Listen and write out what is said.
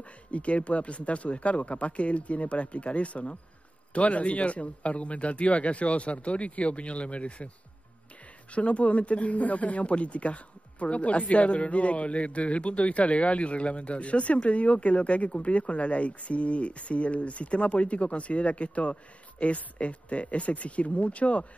y que él pueda presentar su descargo. Capaz que él tiene para explicar eso, ¿no? Toda la línea argumentativa que ha llevado Sartori, ¿qué opinión le merece? Yo no puedo meter ninguna opinión política. No política, pero no, desde el punto de vista legal y reglamentario. Yo siempre digo que lo que hay que cumplir es con la ley. Si el sistema político considera que esto es exigir mucho,